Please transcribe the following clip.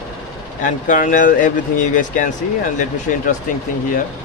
And kernel, everything you guys can see. And let me show interesting thing here.